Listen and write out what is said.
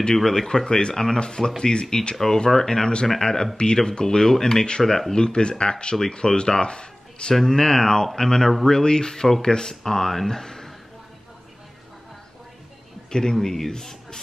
Do really quickly is I'm going to flip these each over and I'm just going to add a bead of glue and make sure that loop is actually closed off. So now I'm going to really focus on getting these